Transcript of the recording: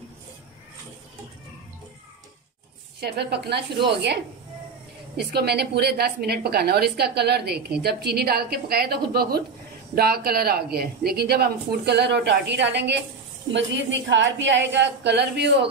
शरबत पकना शुरू हो गया। इसको मैंने पूरे 10 मिनट पकाना और इसका कलर देखें, जब चीनी डाल के पकाया तो खुद ब खुद डार्क कलर आ गया है, लेकिन जब हम फूड कलर और टाटी डालेंगे मजीद निखार भी आएगा, कलर भी होगा।